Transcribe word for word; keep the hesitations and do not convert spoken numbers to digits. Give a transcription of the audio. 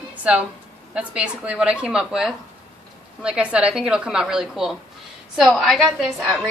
So that's basically what I came up with. Like I said, I think it'll come out really cool. So I got this at